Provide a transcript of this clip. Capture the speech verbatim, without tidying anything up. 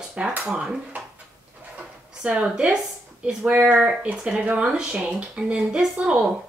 Back on. So this is where it's gonna go on the shank, and then this little